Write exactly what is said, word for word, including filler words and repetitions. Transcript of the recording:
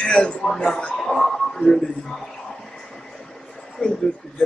Has not really filled this together.